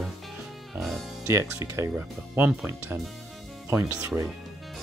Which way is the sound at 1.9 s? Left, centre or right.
Right.